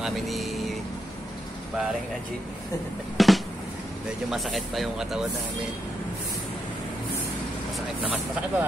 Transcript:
Kami ni Paring Najib. Medyo masakit pa yung katawan namin. Masakit na mas masakit ba?